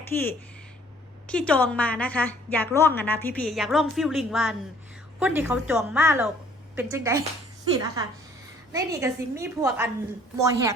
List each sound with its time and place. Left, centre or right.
0.1 s a woman's voice: centre